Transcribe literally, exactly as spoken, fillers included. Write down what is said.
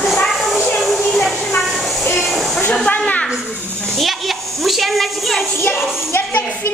Tak, to musiałem gdzieś zatrzymać. Y, proszę pana, ja, ja musiałem nacisnąć, ja, ja tak chwilę.